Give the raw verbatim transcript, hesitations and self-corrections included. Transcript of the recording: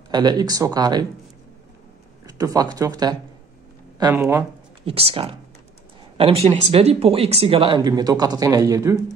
على x au carré le facteur تاع un moins x carré. أنا نمشي نحسب هادي pour x égal un demi، donc عطاتينا هي deux.